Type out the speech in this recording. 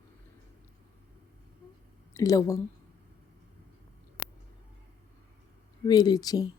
लवंग, वेलची.